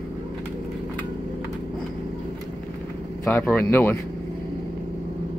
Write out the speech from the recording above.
Time for a new one.